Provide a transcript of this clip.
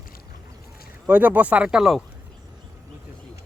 ওই যে বস, আরেকটা লও।